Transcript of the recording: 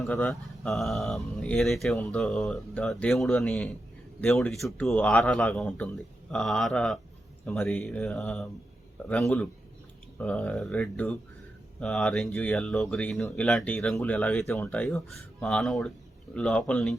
కదా, ఏదైతే ఉందో దేవుడు అని, దేవుడికి చుట్టూ ఆరాలాగా ఉంటుంది. ఆ ఆరా మరి రంగులు red, orange, yellow, green ఇలాంటి రంగులు ఎలాగైతే ఉంటాయో మానవుడు లోపల నుంచి.